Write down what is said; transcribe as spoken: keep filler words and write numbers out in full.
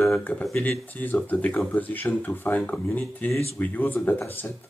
The capabilities of the decomposition to find communities, we use a dataset.